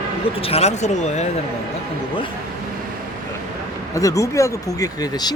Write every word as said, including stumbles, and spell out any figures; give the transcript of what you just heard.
이것도 자랑스러워해야 되는 건가? 한국을? 아, 근데 로비아도 보기에 그게 이제.